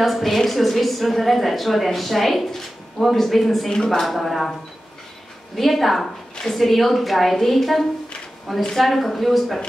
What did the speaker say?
Liels prieks jūs visus redzēt šodien šeit, Ogres biznesa inkubatorā. Vietā, kas ir ilgi gaidīta, un es ceru, ka kļūs par